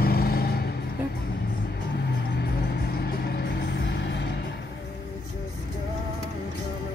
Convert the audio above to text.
(no speech)